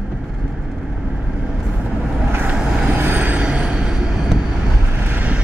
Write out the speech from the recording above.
(no speech)